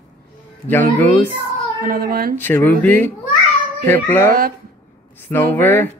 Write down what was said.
Yungoos. Another one. Cherubi. Piplup. Snover.